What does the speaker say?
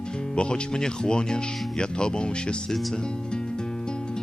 Bo choć mnie chłoniesz, ja tobą się sycę.